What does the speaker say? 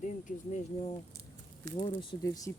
Будинків з нижнього двору сюди всі.